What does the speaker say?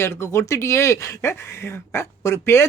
எனக்கு கொடுத்துட்டியே. ஒரு.